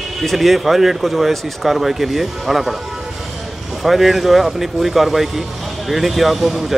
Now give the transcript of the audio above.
इसलिए fire brigade को जो है इस कार्रवाई के लिए आना पड़ा। तो फायर ब्रिगेड ने जो है अपनी पूरी कार्रवाई की, बिल्डिंग की आग को भी बुझाई।